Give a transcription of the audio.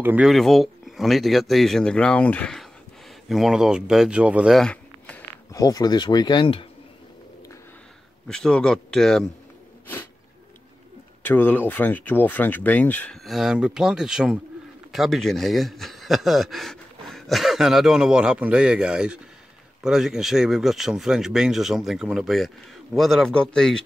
Looking beautiful. I need to get these in the ground in one of those beds over there, hopefully this weekend. We've still got two of the little dwarf French beans, and we planted some cabbage in here. And I don't know what happened here, guys, but as you can see, we've got some French beans or something coming up here. Whether I've got these